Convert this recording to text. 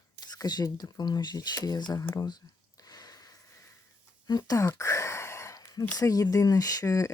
Скажіть, допоможіть, чи є загрози? Ну так, ну, це єдине, що.